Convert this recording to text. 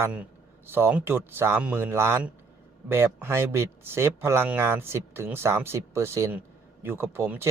2.3 หมื่นล้าน แบบไฮบริดเซฟพลังงาน 10-30% อยู่กับผมเช่น